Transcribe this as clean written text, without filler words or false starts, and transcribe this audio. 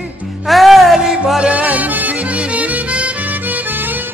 e li parenti.